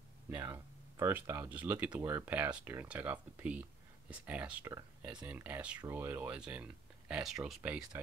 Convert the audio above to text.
Now, first off, just look at the word pastor and take off the P. It's aster, as in asteroid or as in astrospace type.